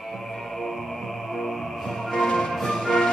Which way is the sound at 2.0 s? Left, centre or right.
Centre.